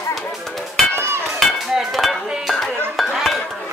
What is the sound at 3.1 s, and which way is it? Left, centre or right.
Music, centre.